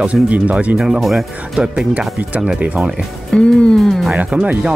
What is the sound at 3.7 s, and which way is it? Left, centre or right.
Speech, centre.